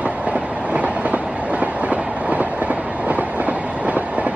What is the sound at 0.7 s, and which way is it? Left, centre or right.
Train, right.